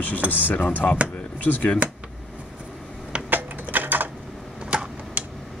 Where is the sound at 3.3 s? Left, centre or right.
Right.